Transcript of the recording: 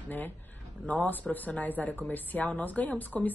né? Nós, profissionais da área comercial, nós ganhamos comissão.